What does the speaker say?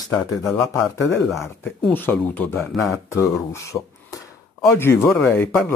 State dalla parte dell'arte, un saluto da Nat Russo. Oggi vorrei parlare